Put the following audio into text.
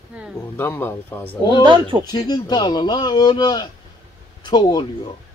Ondan mı abi fazla? Ondan çok. Sizin tarlalar öyle çok oluyor.